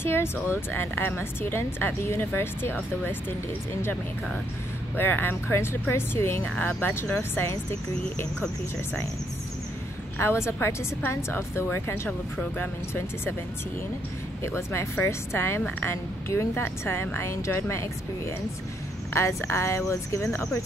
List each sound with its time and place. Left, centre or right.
0.0 s speech: left
4.9 s speech: left
6.4 s speech: centre
6.8 s speech: left
10.1 s speech: left
14.4 s speech: left